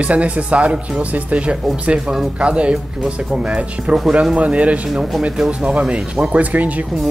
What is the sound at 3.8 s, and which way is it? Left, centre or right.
Speech, centre.